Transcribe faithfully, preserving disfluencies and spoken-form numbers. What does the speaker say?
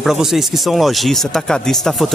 Para vocês que são lojistas, atacadistas, tá.